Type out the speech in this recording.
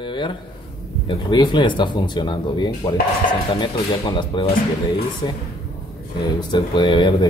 Puede ver, el rifle está funcionando bien, 40-60 metros ya con las pruebas que le hice. Usted puede ver de